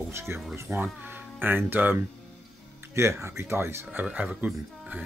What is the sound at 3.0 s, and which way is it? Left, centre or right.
Speech, right.